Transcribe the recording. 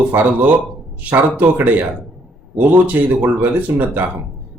ஃபர்தோ ஷர்த்தோ கிடையாது. உது செய்து கொள்வது சுன்னத்தாகும்.